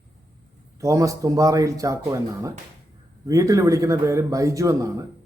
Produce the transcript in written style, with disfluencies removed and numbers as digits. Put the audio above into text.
Thomas തുമ്പാറയിൽ Chacko എന്നാണ്. വീട്ടിൽ വിളിക്കുന്ന പേര് ബൈജു എന്നാണ്.